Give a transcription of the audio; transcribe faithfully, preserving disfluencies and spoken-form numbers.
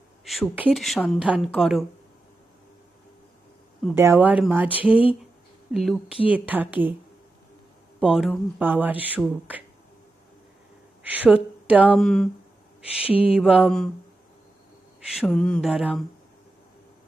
সুখের সন্ধান করো। দেওয়ার মাঝেই লুকিয়ে থাকে পরম পাওয়ার সুখ। সত্যম শিবম সুন্দরম।